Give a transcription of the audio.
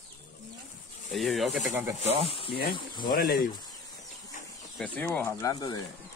Ella vio que te contestó. Bien, ahora le digo. Pues sí, vos, hablando de...